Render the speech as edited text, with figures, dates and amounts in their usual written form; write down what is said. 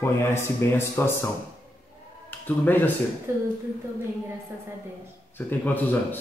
Conhece bem a situação. Tudo bem, Jacira? Tudo bem, graças a Deus. Você tem quantos anos?